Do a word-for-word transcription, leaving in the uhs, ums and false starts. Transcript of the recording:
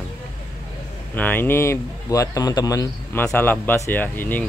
Nah, ini buat teman-teman masalah bass ya, ini.